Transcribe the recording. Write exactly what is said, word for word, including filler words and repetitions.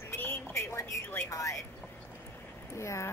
Me and Caitlin usually hide. Yeah.